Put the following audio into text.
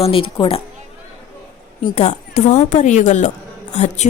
ఇది కూడా. ఇంకా ద్వాపర యుగంలో అర్జునుడు.